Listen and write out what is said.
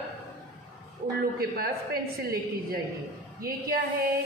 उल्लू के पास पेंसिल लेके जाइए। ये क्या है?